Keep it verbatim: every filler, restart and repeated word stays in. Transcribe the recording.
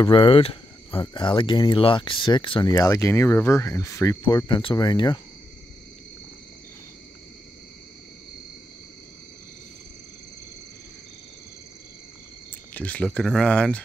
The road on Allegheny Lock six on the Allegheny River in Freeport, Pennsylvania. Just looking around.